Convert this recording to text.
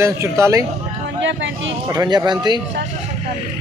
344 5835 5835। 747।